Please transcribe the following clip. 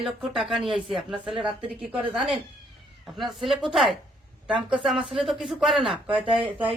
লক্ষ টাকা নিয়ে আইছি। আপনার ছেলে রাত্রি কি করে জানেন? আপনার ছেলে কোথায়? তা আমি কাছে আমার ছেলে তো কিছু করে না। কয় তাই তাই।